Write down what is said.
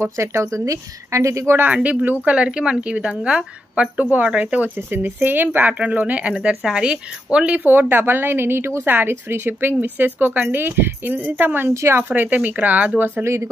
Set అవుతుంది. And ఇది కూడా అండి, బ్లూ కలర్కి మనకి ఈ విధంగా పట్టు బార్డర్ అయితే వచ్చేసింది. Same ప్యాటర్న్లోనే another sari, only 499, any two saris free shipping. Miss చేసుకోకండి, ఇంత మంచి ఆఫర్ అయితే మీకు రాదు అసలు. ఇది.